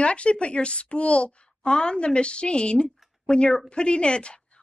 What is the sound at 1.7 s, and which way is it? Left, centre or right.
A woman's voice, left.